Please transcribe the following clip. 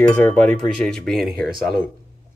Cheers, everybody. Appreciate you being here. Salud.